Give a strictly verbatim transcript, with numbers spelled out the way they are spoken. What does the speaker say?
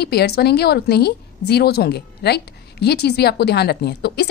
Pairs बनेंगे और उतने ही जीरोज होंगे, राइट। ये चीज़ भी आपको ध्यान रखनी है। तो इस